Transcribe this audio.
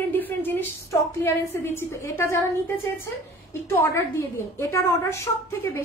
Different জিনিস stock ক্লিয়ারেন্সে দিচ্ছি। তো এটা যারা নিতে চেয়েছেন একটু অর্ডার দিয়ে দিন, এটার অর্ডার সব থেকে বেশি।